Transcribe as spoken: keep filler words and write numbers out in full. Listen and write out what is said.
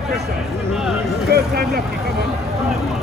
Pressure. Third time lucky, come on.